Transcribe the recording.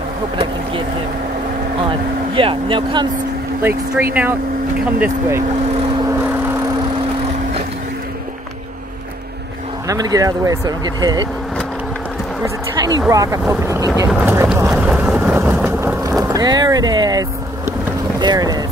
I'm hoping I can get him on. Yeah, now come, straighten out and come this way. And I'm going to get out of the way so I don't get hit. There's a tiny rock I'm hoping you can get grip on. There it is. There it is.